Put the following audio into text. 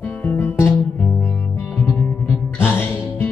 Bye.